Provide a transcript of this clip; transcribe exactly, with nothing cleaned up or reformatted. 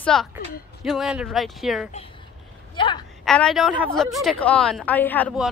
Suck. You landed right here. Yeah. And I don't have lipstick on. I had water.